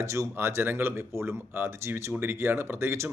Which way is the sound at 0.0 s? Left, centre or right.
Right.